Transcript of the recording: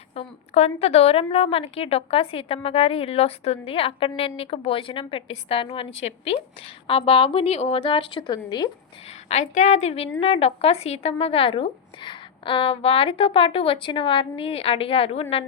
కొంత దూరంలో మనకి డొక్కా సీతమ్మ గారి ఇల్లు వస్తుంది, అక్కడ నేను నీకు భోజనం పెట్టిస్తాను అని చెప్పి ఆ బాబుని ఓదార్చుతుంది. అయితే అది విన్న డొక్కా సీతమ్మ గారు వారితో పాటు వచ్చిన వారిని అడిగారు. నన్ను.